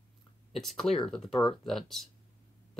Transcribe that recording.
It's clear that the